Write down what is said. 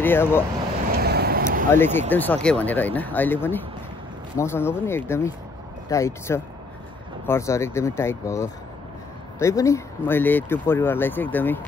अब अहिले चाहिँ एकदमै सकेँ भनेर होइन, अहिले पनि मसँग पनि एकदमै टाइट छ, खर्चहरू एकदमै टाइट भएको, तैपनि मैले त्यो परिवारलाई चाहिँ एकदमै।